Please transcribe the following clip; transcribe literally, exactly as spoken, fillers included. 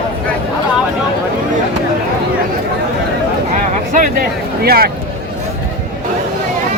Yeah.